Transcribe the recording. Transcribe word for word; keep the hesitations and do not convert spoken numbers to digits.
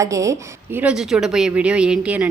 అలాగే ఈరోజు చూడబోయే వీడియో ఏంటి అని.